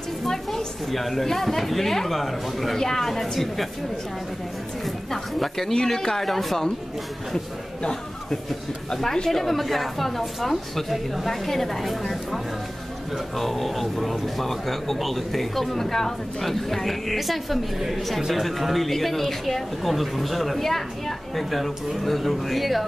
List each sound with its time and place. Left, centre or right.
0.3 s a woman's voice: centre
5.1 s a woman's voice: centre
7.8 s a man's voice: centre
13.4 s a man's voice: centre